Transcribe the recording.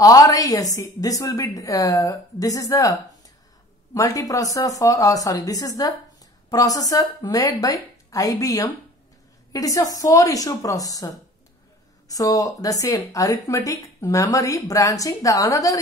RISC. This will be, this is the multiprocessor for, this is the processor made by IBM. It is a 4-issue processor. So the same arithmetic, memory, branching. The another